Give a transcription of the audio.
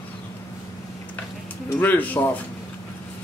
It's really soft.